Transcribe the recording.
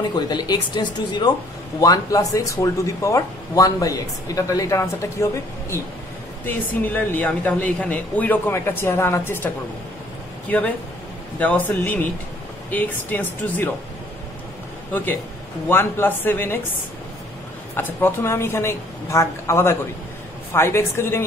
করি, তাহলে x tends to 0 1 plus x whole to the power 1 by x, এটা তাহলে এটার আনসারটা কি হবে? ই। তো এই সিমিলারলি আমি তাহলে এখানে ওই রকম একটা চেহারা আনার চেষ্টা করব। কিভাবে? দেওয়া আছে limit x tends to 0, okay, 1 plus 7x। আচ্ছা, প্রথমে আমি এখানে ভাগ আলাদা করি, 5x কে যদি আমি